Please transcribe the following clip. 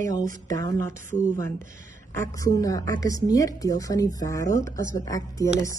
Half down laat voel, want ek voel nou ek is meer deel van die wêreld as wat ek deel is.